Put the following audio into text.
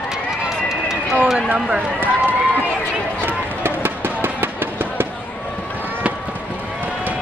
Oh, the number.